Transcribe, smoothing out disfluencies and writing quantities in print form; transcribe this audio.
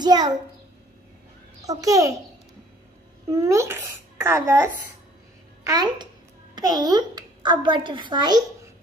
Gel. Okay. Mix colors and paint a butterfly.